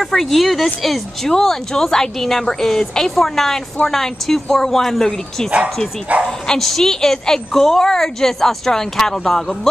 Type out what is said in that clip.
For you, this is Jewel, and Jewel's ID number is A4949241. Look at the kissy kissy. And she is a gorgeous Australian cattle dog.